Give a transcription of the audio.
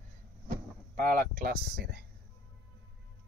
ಭಾಳ ಕ್ಲಾಸ್ ಇದೆ.